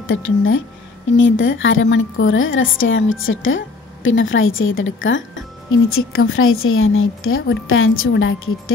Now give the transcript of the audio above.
എടുത്തിട്ടുണ്ട്. ഇനി ഇത് അരമണിക്കൂർ റെസ്റ്റ് ചെയ്യാൻ വെച്ചിട്ട് പിന്നെ ഫ്രൈ ചെയ്തെടുക്കുക. ഇനി ചിക്കൻ ഫ്രൈ ചെയ്യാനായിട്ട് ഒരു പാൻ ചൂടാക്കിയിട്ട്.